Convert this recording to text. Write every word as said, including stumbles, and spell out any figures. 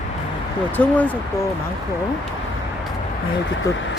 또 정원석도 많고, 어, 여기 또.